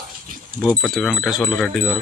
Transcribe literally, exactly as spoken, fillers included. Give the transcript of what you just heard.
భూపతి వెంకటేశ్వర్లు రెడ్డి గారు.